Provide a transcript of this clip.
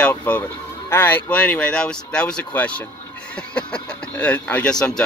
Phobic. All right. Well, anyway, that was a question. I guess I'm done.